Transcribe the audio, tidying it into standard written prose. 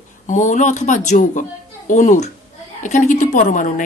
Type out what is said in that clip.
মৌল অথবা যৌগ অণুর, এখানে কিন্তু পরমাণু নাই।